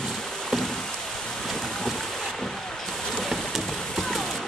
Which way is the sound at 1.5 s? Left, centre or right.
Centre.